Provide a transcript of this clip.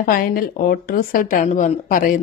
Final vote റിസൾട്ടാണ് പറയുന്നത്.